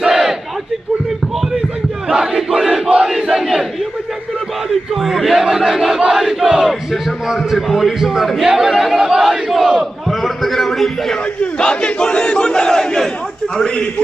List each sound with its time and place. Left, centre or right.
0.0 s battle cry: centre
2.0 s crowd: centre
4.9 s battle cry: centre
8.1 s a man's voice: centre
8.5 s battle cry: centre
10.1 s a sound: centre
11.3 s battle cry: left